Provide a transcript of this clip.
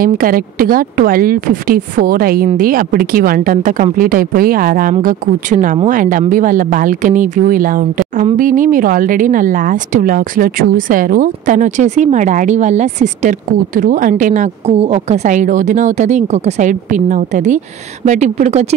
Time కరెక్ట్గా 12:54 అయ్యింది. అప్పటికి వంట అంతా కంప్లీట్ అయిపోయి ఆరాంగా కూర్చున్నాము. అండ్ అంబి వాళ్ళ బాల్కనీ వ్యూ ఇలా ఉంటుంది. అంబిని మీరు ఆల్రెడీ నా లాస్ట్ వ్లాగ్స్లో చూశారు. తను వచ్చేసి మా డాడీ వాళ్ళ సిస్టర్ కూతురు. అంటే నాకు ఒక సైడ్ వదిన అవుతుంది, ఇంకొక సైడ్ పిన్ అవుతుంది. బట్ ఇప్పటికొచ్చి